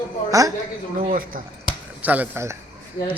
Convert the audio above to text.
हां. 9 वाजता. चालेल चालेल.